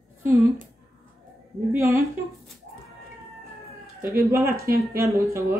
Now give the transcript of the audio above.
Sim. Bebi ontem. Peguei duas latinhas aqui à noite agora.